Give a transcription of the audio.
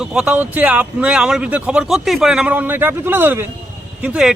কথা হচ্ছে আপনি আমার বিরুদ্ধে খবর করতেই পারেন, আমার অন্যায়টা আপনি তুলে ধরবেন, কিন্তু।